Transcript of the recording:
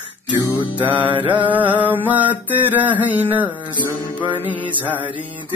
त्यो तारा मात्र हैन जुन पनि झारी।